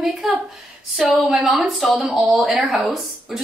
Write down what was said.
Makeup. So my mom installed them all in her house, which